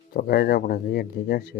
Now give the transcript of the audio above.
તો ગાઈઝ, આપણે તૈયાર થઈ ગયા છીએ.